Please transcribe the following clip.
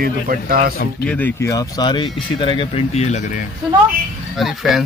दुपट्टा, ये देखिए आप, सारे इसी तरह के प्रिंट ये लग रहे हैं। सुनो। सारी।